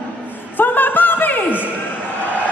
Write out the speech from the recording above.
For my puppies!